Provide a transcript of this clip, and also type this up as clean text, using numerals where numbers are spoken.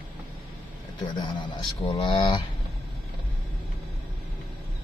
Itu ada anak-anak sekolah.